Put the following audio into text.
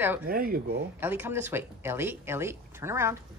Out. There you go. Ellie, come this way. Ellie, Ellie, turn around.